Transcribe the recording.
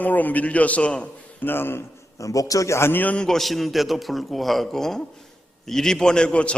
밀려서 그냥 목적이 아니은 곳인데도 불구하고 이리 보내고.